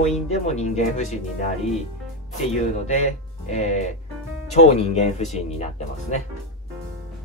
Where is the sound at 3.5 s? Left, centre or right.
Centre.